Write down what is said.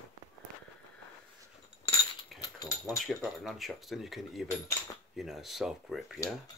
Okay, cool. Once you get better at nunchucks, then you can even, you know, self-grip, yeah?